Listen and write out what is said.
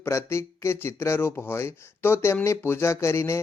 પ્રતીક કે ચિત્રરૂપ હોય તો તેમની પૂજા કરીને.